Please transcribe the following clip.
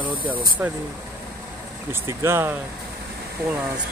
Dealul Felix, câștigat, Poland.